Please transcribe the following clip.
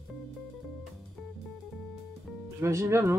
J'imagine bien le nom.